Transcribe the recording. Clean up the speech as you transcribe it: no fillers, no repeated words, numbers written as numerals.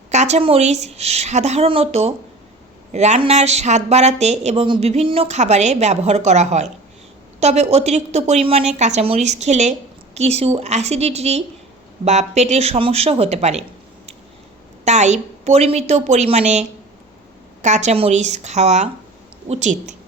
কাঁচামরিচ সাধারণত রান্নার স্বাদ বাড়াতে এবং বিভিন্ন খাবারে ব্যবহার করা হয়। তবে অতিরিক্ত পরিমাণে কাঁচামরিচ খেলে কিছু অ্যাসিডিটি বা পেটের সমস্যা হতে পারে। তাই পরিমিত পরিমাণে কাঁচামরিচ খাওয়া উচিত।